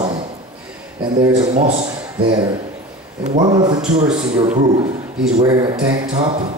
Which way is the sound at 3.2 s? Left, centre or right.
Right.